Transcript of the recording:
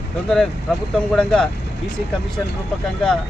తొందరగా ప్రభుత్వం కూడా బీసీ కమిషన్ రూపకంగా.